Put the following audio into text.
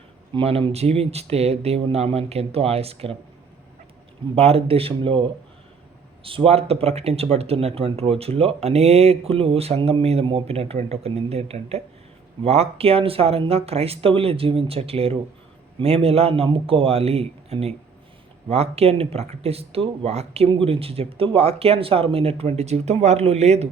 మనం జీవించితే దేవుని నామానికి ఎంతో ఆయాస్కరం. భారతదేశంలో సువార్త ప్రకటించబడుతున్నటువంటి రోజుల్లో అనేకులు సంఘం మీద మోపినటువంటి ఒక నింద ఏంటంటే, వాక్యానుసారంగా క్రైస్తవులే జీవించట్లేరు, మేము ఎలా నమ్ముకోవాలి అని. వాక్యాన్ని ప్రకటిస్తూ, వాక్యం గురించి చెప్తూ వాక్యానుసారమైనటువంటి జీవితం వారిలో లేదు.